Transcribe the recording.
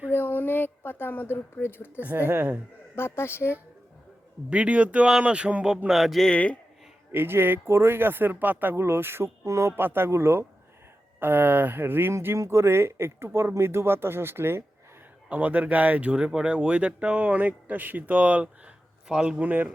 উপরে অনেক পাতা আমাদের উপরে ঝরতেছে বাতাসে। ভিডিওতেও আনা সম্ভব না যে এই যে কড়ই গাছের পাতাগুলো, শুকনো পাতাগুলো রিমঝিম করে একটু পর মৃদু বাতাস আসলে আমাদের গায়ে ঝরে পড়ে। ওয়েদারটাও অনেকটা শীতল, ফাল্গুনের।